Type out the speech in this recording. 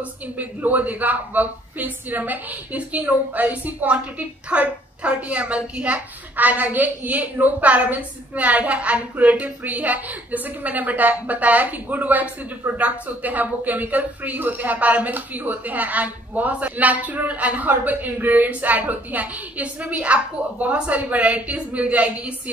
Skin पे glow देगा। Face serum है। इसकी क्वांटिटी 30 ml की है। एंड अगेन ये नो पैराबेंस इसमें ऐड है and cruelty free है। जैसे कि मैंने बताया कि गुड वाइब्स के जो प्रोडक्ट्स होते हैं वो केमिकल फ्री होते हैं, पैराबेन फ्री होते हैं एंड बहुत सारे natural and herbal ingredients add होती हैं। इसमें भी आपको बहुत सारी वैरायटीज मिल जाएगी इस।